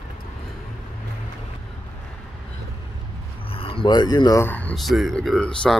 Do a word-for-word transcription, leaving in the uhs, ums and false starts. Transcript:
But, you know, let's see, look at the sign.